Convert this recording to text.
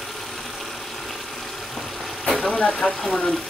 너무나 달콤하면.